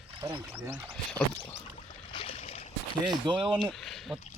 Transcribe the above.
ஏய், தோ ஒன்று.